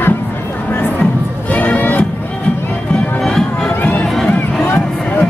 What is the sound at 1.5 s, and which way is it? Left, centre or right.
Music, left.